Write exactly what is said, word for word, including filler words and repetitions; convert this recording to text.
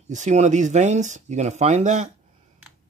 You see one of these veins? You're gonna find that.